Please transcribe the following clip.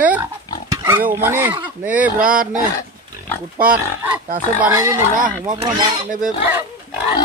नैबे अमानि नै बिराद नै उदपात दासो बानायजेनदोंना अमाफ्रा मा नैबे।